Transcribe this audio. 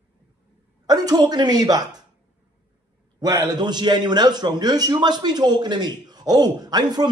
Are you talking to me, Bat? Well, I don't see anyone else round here, so you must be talking to me. Oh, I'm from